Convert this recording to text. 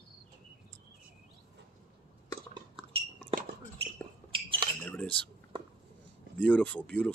And there it is. Beautiful, beautiful.